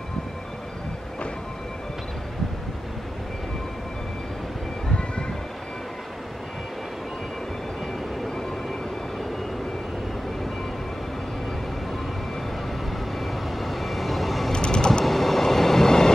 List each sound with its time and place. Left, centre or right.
13.2 s vehicle: centre
14.5 s vehicle: left
15.0 s train: centre